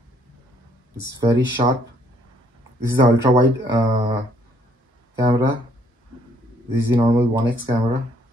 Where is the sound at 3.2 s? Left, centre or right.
Centre.